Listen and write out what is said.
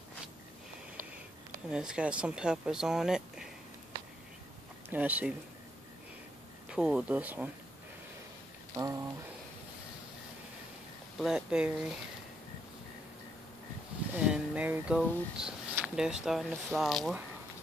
And it's got some peppers on it. I actually pulled this one. Blackberry and marigolds. They're starting to flower.